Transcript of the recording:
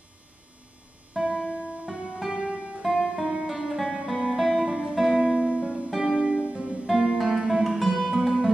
(no speech)